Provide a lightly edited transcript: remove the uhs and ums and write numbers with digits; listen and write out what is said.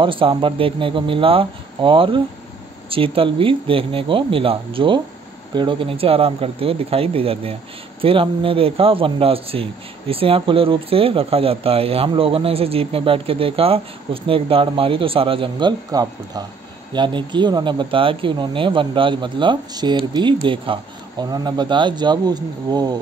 और सांभर देखने को मिला और चीतल भी देखने को मिला, जो पेड़ों के नीचे आराम करते हुए दिखाई दे जाते हैं। फिर हमने देखा वनराज सिंह, इसे यहाँ खुले रूप से रखा जाता है। हम लोगों ने इसे जीप में बैठ के देखा, उसने एक दाढ़ मारी तो सारा जंगल कांप उठा। यानी कि उन्होंने बताया कि उन्होंने वनराज मतलब शेर भी देखा। और उन्होंने बताया जब वो।